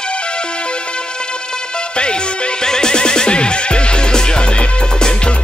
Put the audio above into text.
Space. This is a journey into.